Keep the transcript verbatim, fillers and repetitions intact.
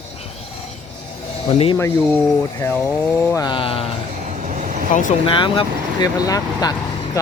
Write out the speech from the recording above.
วันนี้มาอยู่แถวอ่า คลองส่งน้ำครับเทพรักษ์ตัด